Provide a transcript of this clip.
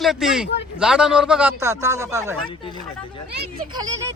ती झाडांवर बघ, आता ताजा ताजा आहे. खाली.